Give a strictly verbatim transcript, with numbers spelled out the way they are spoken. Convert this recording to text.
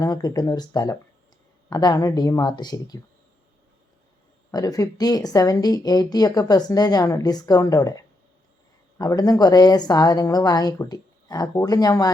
കിട്ടുന്ന ഒരു സ്ഥലം, അതാണ് ഡി മാർട്ട്. ശരിക്കും ഒരു fifty seventy eighty ഒക്കെ പെർസെൻറ്റേജാണ് ഡിസ്കൗണ്ട് അവിടെ. അവിടെ നിന്നും കുറേ സാധനങ്ങൾ വാങ്ങിക്കൂട്ടി. കൂടുതൽ ഞാൻ വാങ്ങി.